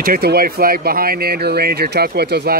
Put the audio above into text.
Took the white flag behind Andrew Ranger. Talk about those last